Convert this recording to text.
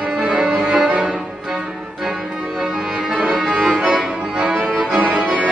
(no speech)